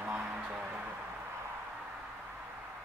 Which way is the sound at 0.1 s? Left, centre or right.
Centre.